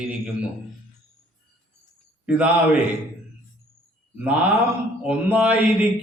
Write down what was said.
ഇരിക്കുന്നു. പിതാവേ, നാം ഒന്നായിരിക്കും.